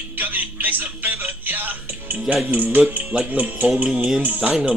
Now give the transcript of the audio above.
Yeah, you look like Napoleon Dynamite.